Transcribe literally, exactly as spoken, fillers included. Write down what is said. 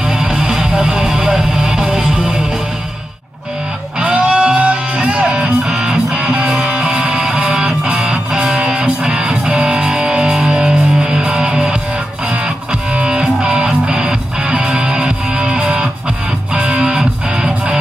Nothing left is good. Oh, yeah!